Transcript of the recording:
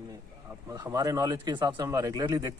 हमारे नॉलेज के हिसाब से हम रेगुलरली देखते।